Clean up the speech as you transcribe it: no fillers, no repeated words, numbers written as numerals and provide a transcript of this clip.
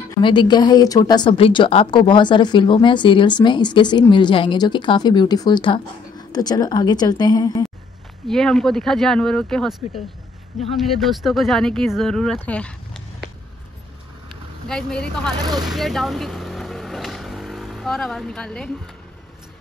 हमें दिख गया है ये छोटा सा ब्रिज जो आपको बहुत सारे फिल्मों में, सीरियल्स में इसके सीन मिल जाएंगे, जो कि काफ़ी ब्यूटीफुल था। तो चलो आगे चलते हैं। ये हमको दिखा जानवरों के हॉस्पिटल, जहाँ मेरे दोस्तों को जाने की ज़रूरत है। गाइस मेरी तो हालत हो चुकी है डाउन की, और आवाज़ निकाल ले।